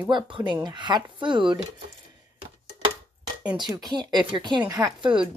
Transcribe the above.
You are putting hot food into can. If you're canning hot food,